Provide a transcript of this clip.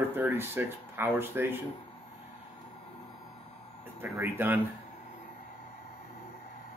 436 power station. It's been redone.